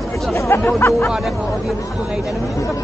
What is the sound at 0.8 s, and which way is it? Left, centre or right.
Speech, left.